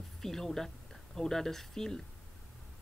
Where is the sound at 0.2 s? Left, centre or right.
Centre.